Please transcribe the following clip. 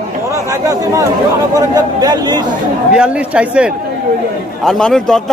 42 চাইছেন, আর মানুষ দরদাম।